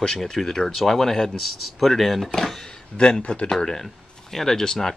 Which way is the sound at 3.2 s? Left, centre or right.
Left.